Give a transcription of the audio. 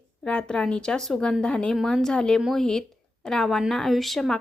रातराणीच्या सुगंधाने मन झाले मोहित, रावांना आयुष्य.